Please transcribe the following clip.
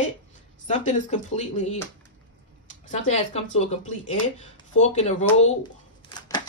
Something has come to a complete end. Fork in the road.